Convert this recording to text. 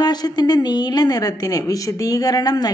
ആകാശത്തിന്റെ നീല നിറത്തിന് വിശദീകരണം.